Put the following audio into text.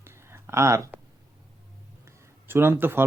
আর চূড়ান্ত ফল।